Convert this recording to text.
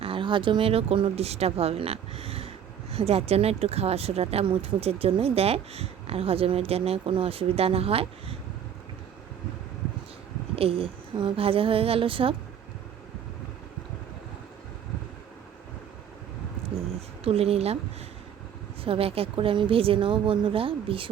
আর হজমেরও কোনো ডিস্টার্ব হবে না। যার জন্য একটু খাওয়ার সোডাটা মুচমুচের জন্যই দেয়, আর হজমের জন্য কোনো অসুবিধা না হয়। এই যে আমার ভাজা হয়ে গেল সব, তুলে নিলাম। সব এক এক করে আমি ভেজে নেবো বন্ধুরা। ভীষণ।